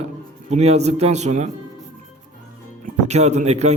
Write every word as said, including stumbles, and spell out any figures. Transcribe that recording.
Bunu yazdıktan sonra bu kağıdın ekran